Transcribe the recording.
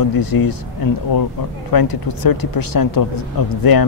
Disease, and 20 to 30% of them.